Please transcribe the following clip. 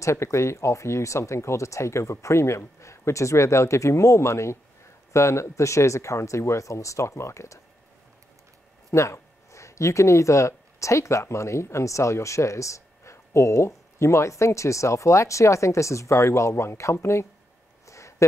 Typically offer you something called a takeover premium, which is where they'll give you more money than the shares are currently worth on the stock market. Now, you can either take that money and sell your shares, or you might think to yourself, well, actually, I think this is a very well-run company. They're